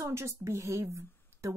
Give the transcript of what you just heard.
Don't just behave the